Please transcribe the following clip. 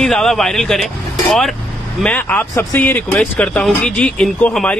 ज़्यादा वायरल करें। और मैं आप सबसे ये रिक्वेस्ट करता हूँ कि जी इनको हमारी।